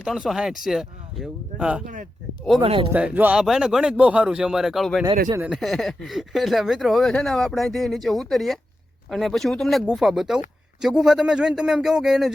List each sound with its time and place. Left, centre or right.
0.0 s speech: centre
1.5 s speech: centre
2.6 s speech: right
2.9 s speech: centre
3.3 s speech: centre